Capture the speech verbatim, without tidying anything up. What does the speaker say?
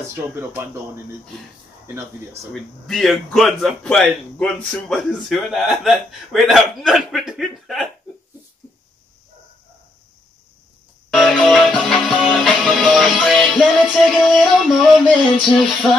Jumping up and down in the in, in a video. So with beer guns and point, gun symbolism, we don't have that, we don't have nothing to do with that. Let me take a little moment to find.